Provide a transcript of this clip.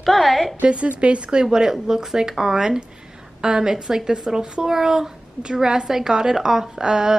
But this is basically what it looks like on. It's like this little floral dress. I got it off of